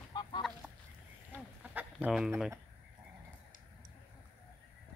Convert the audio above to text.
No, hombre.